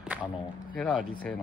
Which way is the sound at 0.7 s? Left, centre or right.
Centre.